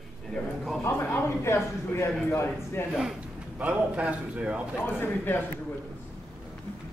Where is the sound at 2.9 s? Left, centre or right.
Centre.